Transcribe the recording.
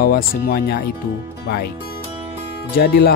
Bahwa semuanya itu baik. Jadilah.